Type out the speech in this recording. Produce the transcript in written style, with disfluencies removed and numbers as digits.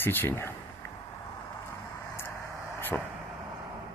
Січень. Що?